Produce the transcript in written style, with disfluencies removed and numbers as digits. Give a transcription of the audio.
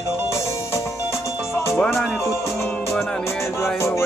Bòn ane tout moun, bòn ane, joyeux Noël.